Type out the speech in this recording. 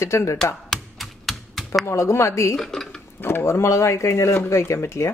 ഇട്ടിട്ടുണ്ട് കേട്ടോ. അപ്പം മുളക് മതി, ഓവർ മുളകായി കഴിഞ്ഞാൽ നമുക്ക് കഴിക്കാൻ പറ്റില്ല.